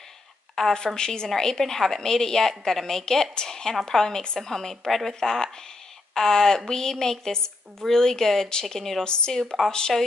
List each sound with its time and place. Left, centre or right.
0.6 s a woman's voice: left; by 9.0 s centre
9.0 s speech: left